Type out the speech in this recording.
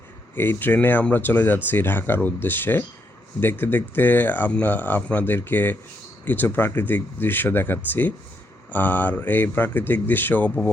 এই ট্রেনে আমরা চলে যাচ্ছি ঢাকার উদ্দেশ্যে। দেখতে দেখতে আপনাদেরকে কিছু প্রাকৃতিক দৃশ্য দেখাচ্ছি। আর এই প্রাকৃতিক দৃশ্য উপভোগ।